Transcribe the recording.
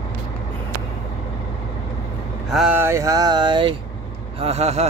Hi, hi. Ha ha ha.